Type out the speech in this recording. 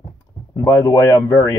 And by the way, I'm very